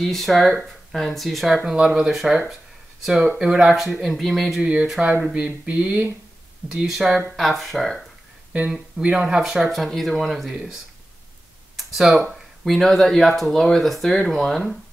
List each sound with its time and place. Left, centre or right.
0.0 s speech: centre
1.8 s speech: centre
3.3 s speech: centre
5.0 s speech: right
6.9 s speech: centre
9.1 s speech: centre
10.5 s speech: centre
11.7 s a sound: centre
12.6 s speech: centre